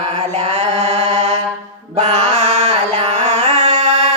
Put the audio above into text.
Bala.